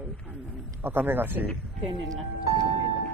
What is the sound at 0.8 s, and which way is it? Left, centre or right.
Speech, right.